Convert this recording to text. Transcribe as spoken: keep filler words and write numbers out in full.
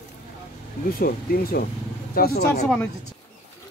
দুশো, তিনশো, চারশো। চারশো বানিয়ে দিচ্ছি।